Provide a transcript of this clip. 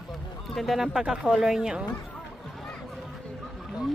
Ang ganda ng pagka-color niya, oh.